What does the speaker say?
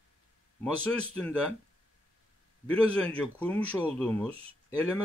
Masa üstünden biraz önce kurmuş olduğumuz eleme